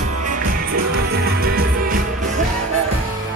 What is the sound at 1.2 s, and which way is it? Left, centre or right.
Music, right.